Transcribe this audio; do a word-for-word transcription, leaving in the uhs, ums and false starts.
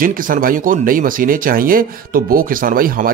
जिन किसान भाइयों को नई मशीनें चाहिए तो वो किसान भाई हमारे।